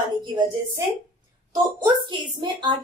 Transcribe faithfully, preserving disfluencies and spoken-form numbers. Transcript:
आने की वजह से, तो उस केस में।